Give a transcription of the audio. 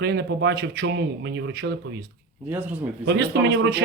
Побачив, чому мені вручили повістки. Я зрозумів. Дивіться, ми з вами Повістку мені вручили.